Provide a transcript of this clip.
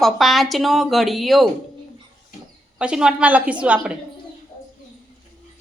પાંચનો ઘડિયો. પછી નોટમાં લખીશું આપણે.